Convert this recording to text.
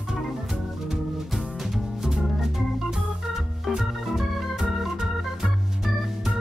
(no speech)